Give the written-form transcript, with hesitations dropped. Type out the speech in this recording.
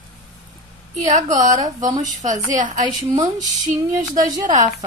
E agora vamos fazer as manchinhas da girafa.